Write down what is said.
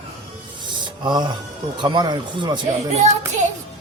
아, 또 가만히 아니고 구슬 맞추기 안 되네.